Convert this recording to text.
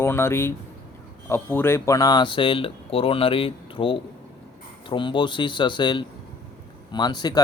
Coronary अपुरेपणा असेल, coronary thrombosis असेल, मानसिक.